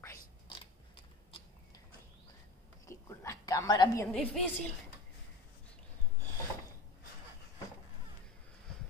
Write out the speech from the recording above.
Ay. Aquí con la cámara bien difícil.